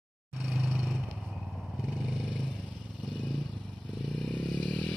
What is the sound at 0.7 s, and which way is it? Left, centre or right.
Vehicle, centre.